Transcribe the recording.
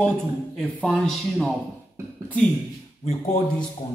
To a function of t, we call this.